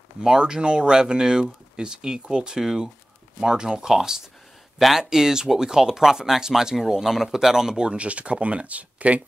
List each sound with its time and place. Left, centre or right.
0.2 s speech: centre; by 9.2 s right